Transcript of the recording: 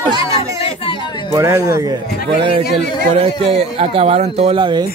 Por eso es que acabaron toda la venta.